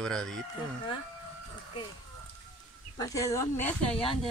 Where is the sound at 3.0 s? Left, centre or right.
Centre.